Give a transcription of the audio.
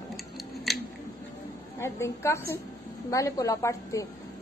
Es de encaje, ¿vale? Por la parte